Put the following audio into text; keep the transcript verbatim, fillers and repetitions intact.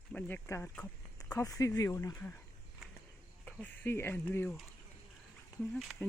บรรยากาศ Coffee View นะคะ Coffee and View นี่เป็น